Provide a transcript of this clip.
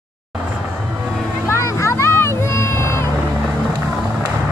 Amazing!